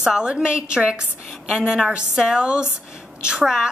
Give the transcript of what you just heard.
Solid matrix, and then our cells trap.